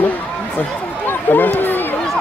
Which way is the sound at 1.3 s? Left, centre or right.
Left.